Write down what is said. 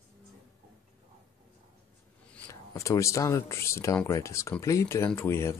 After we started, the downgrade is complete and we have